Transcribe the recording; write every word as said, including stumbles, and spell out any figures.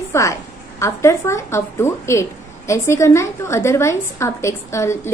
Five, after five up to eight, ऐसे करना है। तो अदरवाइज आप टेक्स्ट।